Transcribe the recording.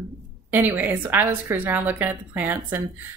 Anyways, I was cruising around looking at the plants, and